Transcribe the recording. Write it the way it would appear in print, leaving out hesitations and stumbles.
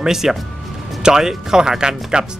ไม่เสียบ จอยเข้าหากันกับ